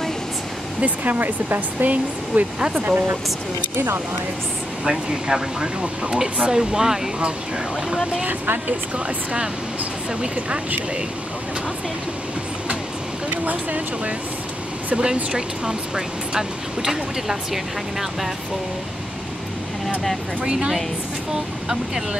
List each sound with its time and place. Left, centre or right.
0.7 s speech: right
3.7 s speech: right
4.8 s speech: centre
8.3 s speech: right
8.9 s speech: right
13.3 s speech: right
15.3 s speech: centre
20.4 s speech: centre